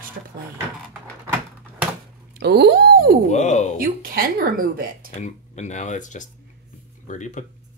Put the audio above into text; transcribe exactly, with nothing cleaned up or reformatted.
Extra play. Ooh! Whoa. You can remove it. And, and now it's just, where do you put?